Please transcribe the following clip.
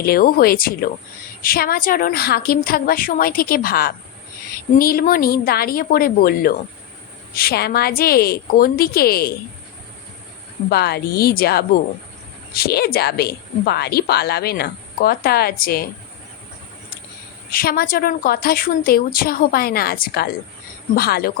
এলেও হয়েছিল। শ্যামাচরণ হাকিম থাকবার সময় থেকে ভাব। নীলমণি দাঁড়িয়ে পড়ে বলল, শ্যামা যে কোন দিকে? বাড়ি যাব। সে যাবে, বাড়ি পালাবে না, কথা আছে। শ্যামাচরণ কথা শুনতে উৎসাহ পায় না আজকাল। ভালো।